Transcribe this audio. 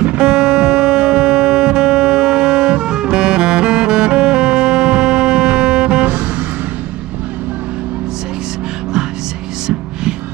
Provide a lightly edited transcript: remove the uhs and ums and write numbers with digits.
6, 5, 6, 7.